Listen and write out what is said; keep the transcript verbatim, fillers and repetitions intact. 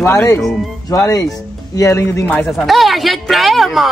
Juarez, Juarez, e é lindo demais essa É, a gente pra ela,